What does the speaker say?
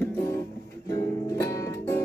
(no speech)